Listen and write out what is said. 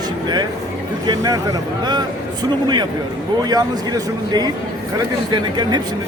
İçinde, Türkiye'nin her tarafında sunumunu yapıyorum. Bu yalnız Giresun'un değil, Karadeniz derneklerinin hepsinin.